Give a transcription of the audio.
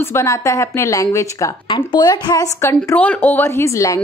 बनाता है अपने लैंग्वेज का। And poet has control over his language.